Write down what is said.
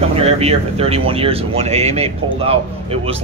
Coming here every year for 31 years, and when AAMA pulled out, it was